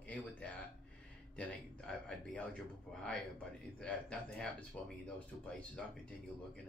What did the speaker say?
Okay with that, then I'd be eligible for hire. But if nothing happens for me in those two places, I'll continue looking.